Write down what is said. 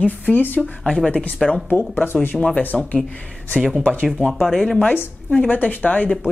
Difícil, a gente vai ter que esperar um pouco para surgir uma versão que seja compatível com o aparelho, mas a gente vai testar e depois.